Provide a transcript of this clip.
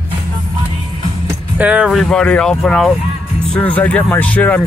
Everybody helping out. As soon as I get my shit, I'm